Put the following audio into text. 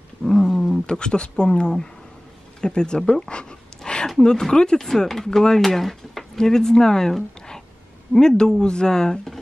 Только что вспомнила. Я опять забыл. Но вот крутится в голове. Я ведь знаю. Медуза.